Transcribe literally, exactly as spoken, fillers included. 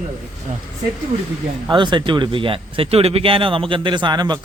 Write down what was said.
Set പിടിപ്പിക്കാൻ. അത് set പിടിപ്പിക്കാൻ, സെറ്റ് പിടിപ്പിക്കാനോ നമുക്ക് എന്തെങ്കിലും സാധനം.